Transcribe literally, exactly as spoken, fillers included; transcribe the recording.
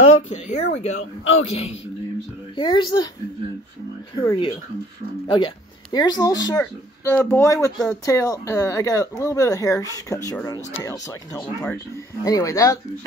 Okay, here we go. Okay. Here's the... Who are you? Oh, yeah. Here's the little short uh, boy with the tail. Uh, I got a little bit of hair cut short on his tail so I can tell them apart. Anyway, that.